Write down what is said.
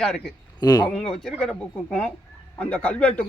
இருக்கு. அவங்க வச்சிருக்கிற புக்குக்கும் அந்த கல்வெட்டுக்கும்.